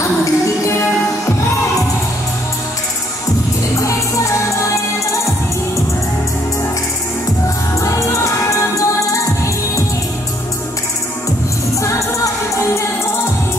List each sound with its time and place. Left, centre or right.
0.0 s music: left
3.7 s music: left
7.8 s music: left